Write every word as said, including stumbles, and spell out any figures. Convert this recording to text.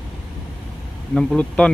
enam puluh ton.